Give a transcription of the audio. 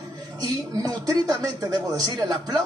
Y nutridamente, debo decir, el aplauso.